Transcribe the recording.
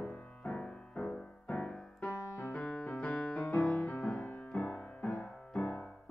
(no speech)